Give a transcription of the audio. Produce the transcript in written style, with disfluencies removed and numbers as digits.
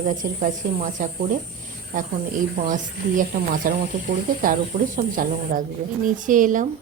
গাছের কাছে মাচা করে এখন এই বাঁশ দিয়ে একটা মাচার মতো করবে, তার উপরে সব জালং রাখবে। নিচে এলাম।